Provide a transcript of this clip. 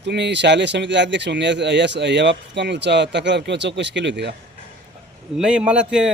तुम्ही शालेय समितीचे अध्यक्ष म्हणून या बाबतीत कोणाला तक्रार किंवा चौकशी केली होती का? नाही, मला ते.